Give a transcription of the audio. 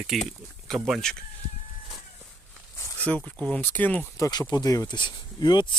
Який кабанчик. Ссылку вам скину, так що подивитесь. І от.